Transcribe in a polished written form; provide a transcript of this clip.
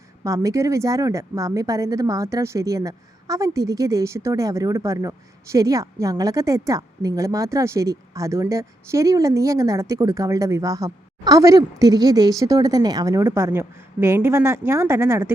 മമ്മിക്കൊരു വിചാരമുണ്ട്, മമ്മി പറയുന്നത് മാത്രം ശരിയെന്ന്. അവൻ തിരികെ ദേഷ്യത്തോടെ അവരോട് പറഞ്ഞു. ശരിയാ, ഞങ്ങളൊക്കെ തെറ്റാ, നിങ്ങൾ മാത്രമാ ശരി. അതുകൊണ്ട് ശരിയുള്ള നീ അങ്ങ് നടത്തി കൊടുക്ക അവളുടെ വിവാഹം. അവരും തിരികെ ദേഷ്യത്തോടെ തന്നെ അവനോട് പറഞ്ഞു. വേണ്ടി വന്നാൽ ഞാൻ തന്നെ നടത്തി.